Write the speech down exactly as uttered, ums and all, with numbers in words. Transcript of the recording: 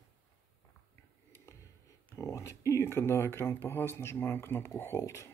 Вот. И когда экран погас, нажимаем кнопку Hold.